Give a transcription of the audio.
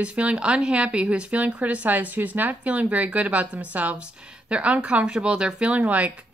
Who's feeling unhappy, who's feeling criticized, who's not feeling very good about themselves. They're uncomfortable. They're feeling like